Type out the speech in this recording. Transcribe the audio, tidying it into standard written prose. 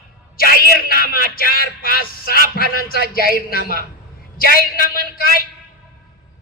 जाहीरनामा, 4, 5, 6 पानांचा जाहीरनामा. जाहीरनामा काय?